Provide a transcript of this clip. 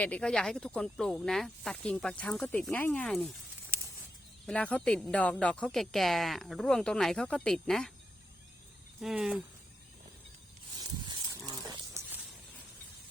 ก็อยากให้ทุกคนปลูกนะ ตัดกิ่งปักชำก็ติดง่ายๆนี่ เวลาเขาติดดอกดอกเขาแก่ๆร่วงตรงไหนเขาก็ติดนะ